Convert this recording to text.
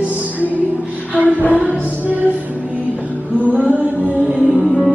Scream how it last every.